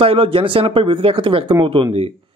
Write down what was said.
స్థాయిలో జనసేనపై వ్యతిరేకత వ్యక్తమవుతోంది.